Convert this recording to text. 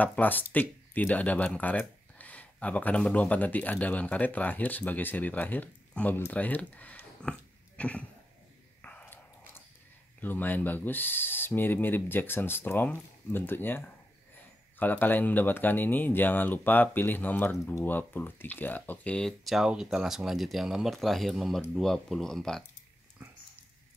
Plastik, tidak ada bahan karet. Apakah nomor 24 nanti ada bahan karet terakhir sebagai seri terakhir, mobil terakhir? Lumayan bagus, mirip-mirip Jackson Storm bentuknya. Kalau kalian mendapatkan ini, jangan lupa pilih nomor 23. Oke, ciao, kita langsung lanjut yang nomor terakhir, nomor 24.